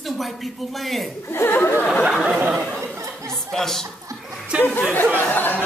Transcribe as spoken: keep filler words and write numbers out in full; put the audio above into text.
The white people land. We special. Tempted, but.